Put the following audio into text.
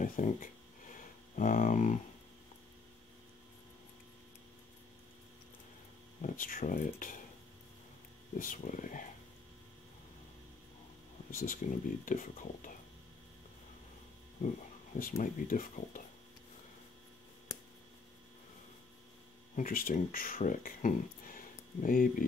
I think. Let's try it this way. Is this going to be difficult? Ooh, this might be difficult. Interesting trick. Maybe.